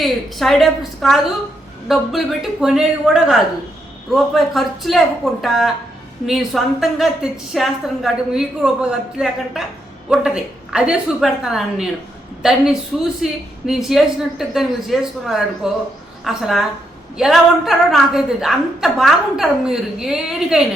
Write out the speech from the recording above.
Side effects కాదు, డబ్బులు పెట్టి కొనేది కూడా కాదు, రూపాయి ఖర్చు లేకుండా నేను సొంతంగా తెచ్చి చేస్తాను కాబట్టి మీకు రూపాయి ఖర్చు లేకుండా ఉంటుంది. అదే చూపెడతాను నేను. దాన్ని చూసి నేను చేసినట్టుగా మీరు చేసుకున్నారనుకో అసలు ఎలా ఉంటారో నాకైతే అంత బాగుంటారు మీరు ఏడికైనా.